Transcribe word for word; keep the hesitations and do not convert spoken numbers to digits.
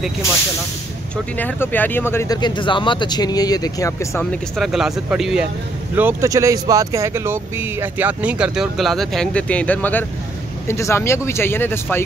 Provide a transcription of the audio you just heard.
देखिए माशाल्लाह छोटी नहर तो प्यारी है, मगर इधर के इंतजाम अच्छे नहीं है। ये देखें आपके सामने किस तरह गलाज़त पड़ी हुई है। लोग तो चले इस बात का है कि लोग भी एहतियात नहीं करते और गलाज़त फेंक देते हैं इधर, मगर इंतज़ामिया को भी चाहिए ना इधर सफाई।